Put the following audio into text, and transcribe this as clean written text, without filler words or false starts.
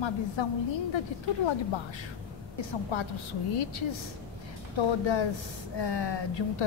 Uma visão linda de tudo lá de baixo. E são 4 suítes, todas de um